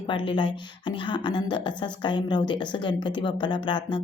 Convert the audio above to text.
वाढलेला आहे आणि हा आनंद असाच कायम राहू दे असं गणपती बाप्पाला प्रार्थना.